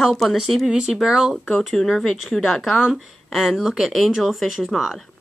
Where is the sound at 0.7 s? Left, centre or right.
Centre.